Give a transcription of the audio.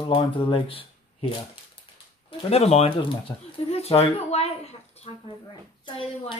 Line for the legs here. But never mind, doesn't matter. We could just put white tape over it. So the white.